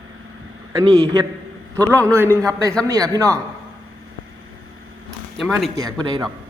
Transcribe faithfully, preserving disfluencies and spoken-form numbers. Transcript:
อันนี้เฮ็ดทดลองหน่อยหนึงครับได้ซ้ำนี่แหละพี่น้อง ยังมาได้แจกผู้ใดดอก